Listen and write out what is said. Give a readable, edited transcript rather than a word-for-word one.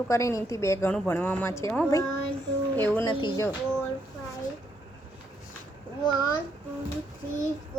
કરીને એનાથી બે ગણું ભણવામાં છે હો ભાઈ. એવું નથી જો. 4, 5, 1, 2, 3.